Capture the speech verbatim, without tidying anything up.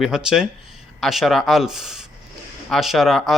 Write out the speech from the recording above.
হচ্ছে আশারা আলফ, আশারা।